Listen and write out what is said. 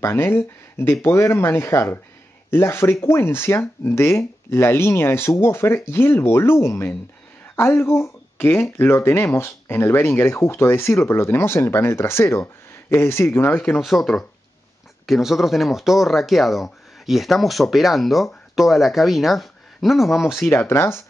Panel de poder manejar la frecuencia de la línea de subwoofer y el volumen. Algo que lo tenemos en el Behringer, es justo decirlo, pero lo tenemos en el panel trasero. Es decir, que una vez que nosotros tenemos todo raqueado y estamos operando toda la cabina, no nos vamos a ir atrás.